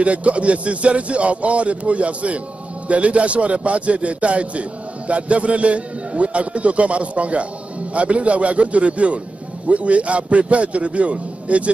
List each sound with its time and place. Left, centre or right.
0.0 s a man's voice: right